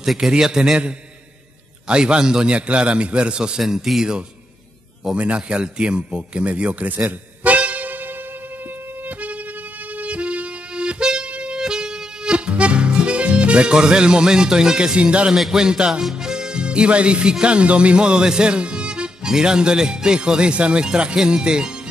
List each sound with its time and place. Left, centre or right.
0.0 s a man's voice: centre
0.3 s music: centre
1.9 s a man's voice: right
3.6 s music: centre
5.1 s a man's voice: right
7.4 s music: right; by 15.0 s centre
15.0 s a man's voice: right
15.5 s music: centre
16.2 s speech: centre